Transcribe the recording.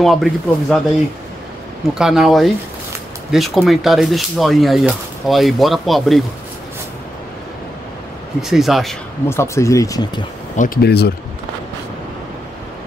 Um abrigo improvisado aí no canal aí. Deixa o comentário aí, deixa o joinha aí, ó. Fala aí, bora pro abrigo. O que que vocês acham? Vou mostrar pra vocês direitinho aqui, ó. Olha que belezura.